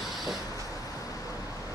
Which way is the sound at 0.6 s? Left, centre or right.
Left.